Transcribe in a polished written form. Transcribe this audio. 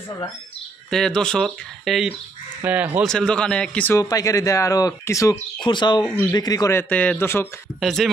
তে দর্শক, এই হোলসেল দোকানে কিছু পাইকারি দেয় আরও কিছু খুচরাও বিক্রি করে। তে দর্শক, যে।